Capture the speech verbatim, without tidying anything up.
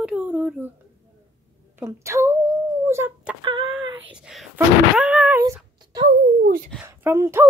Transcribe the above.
From toes up to eyes, from eyes up to toes, from toes.